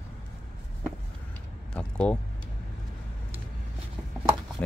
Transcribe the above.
닫고.